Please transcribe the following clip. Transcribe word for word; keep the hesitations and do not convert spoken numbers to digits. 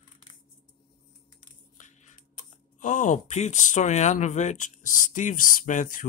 Oh, Pete Stoyanovich, Steve Smith, who